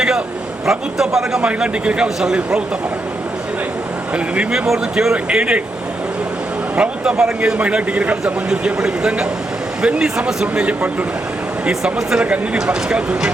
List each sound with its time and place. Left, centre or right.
0.6 s a man's voice: centre
4.1 s a man's voice: centre
5.1 s speech: centre
6.7 s a man's voice: centre
11.7 s a man's voice: centre